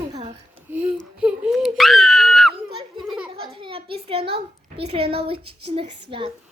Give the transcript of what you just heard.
Кожен день народження після новорічних свят.